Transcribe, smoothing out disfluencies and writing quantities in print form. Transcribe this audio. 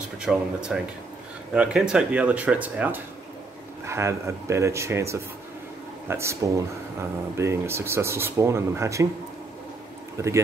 Patrolling the tank. Now I can take the other Trets out, have a better chance of that spawn being a successful spawn and them hatching. But again,